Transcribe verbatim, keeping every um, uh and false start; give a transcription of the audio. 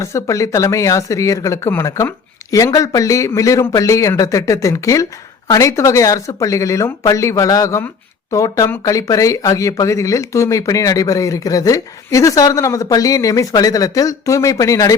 அரசு பள்ளி தலைமை ஆசிரியர்களுக்கு வணக்கம். எங்கள் பள்ளி மிளிரும் பள்ளி என்ற திட்டத்தின் கீழ் அனைத்து வகை அரசு பள்ளிகளிலும் பள்ளி வளாகம், தோட்டம், கழிப்பறை ஆகிய பகுதிகளில் தூய்மை பணி நடைபெற இருக்கிறது. இது சார்ந்து நமது பள்ளியின் எமிஸ் வலைதளத்தில் தூய்மை பணி நடை.